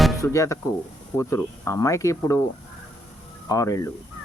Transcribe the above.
సుజాతకు కూతురు. అమ్మాయికి ఇప్పుడు 6 ఏళ్ళు.